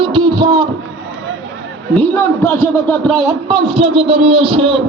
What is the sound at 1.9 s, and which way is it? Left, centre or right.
A man's voice, centre.